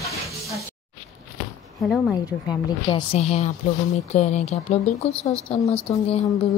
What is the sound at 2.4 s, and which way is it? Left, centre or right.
Speech, left.